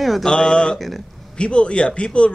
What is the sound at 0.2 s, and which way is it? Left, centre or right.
Speech, centre.